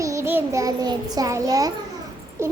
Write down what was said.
video എന്താണെന്ന് വെച്ചാൽ,